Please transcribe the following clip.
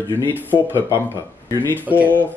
You need 4 per bumper. You need 4